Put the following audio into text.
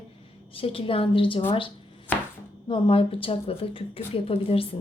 Şekillendirici var. Normal bıçakla da küp küp yapabilirsiniz.